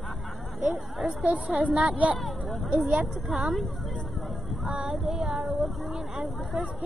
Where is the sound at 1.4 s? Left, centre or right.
Right.